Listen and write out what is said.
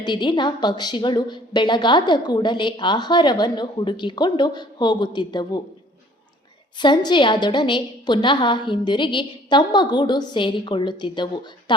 ಪ್ರತಿದಿನ ಪಕ್ಷಿಗಳು ಬೆಳಗಾದ ಕೂಡಲೇ ಆಹಾರವನ್ನು ಹುಡುಕಿಕೊಂಡು ಹೋಗುತ್ತಿದ್ದವು. ಸಂಜೆಯಾದೊಡನೆ ಪುನಃ ಹಿಂದಿರುಗಿ ತಮ್ಮ ಗೂಡು ಸೇರಿಕೊಳ್ಳುತ್ತಿದ್ದವು.